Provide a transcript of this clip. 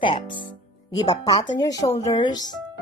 Steps. Give a pat on your shoulders.